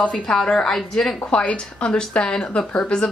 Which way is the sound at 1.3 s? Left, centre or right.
Left.